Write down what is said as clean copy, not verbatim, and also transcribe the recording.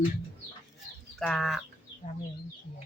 ກະ